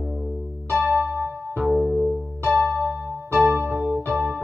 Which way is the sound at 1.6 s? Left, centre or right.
Centre.